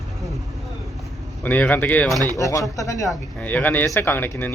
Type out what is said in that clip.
উনি এখান থেকে মানে এক সপ্তাহখানি আগে। হ্যাঁ, এখানে এসে কাঁকড়া কিনে।